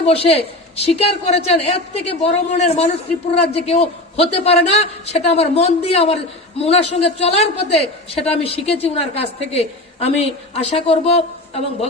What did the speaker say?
বসে স্বীকার করেছেন, এর থেকে বড় মনের মানুষ ত্রিপুরা রাজ্যে কেউ হতে পারে না। সেটা আমার মন দিয়ে আমার ওনার সঙ্গে চলার পথে সেটা আমি শিখেছি ওনার কাছ থেকে। আমি আশা করব এবং।